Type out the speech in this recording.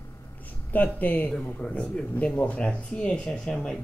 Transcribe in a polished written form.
Toate democrație, democrație și așa mai.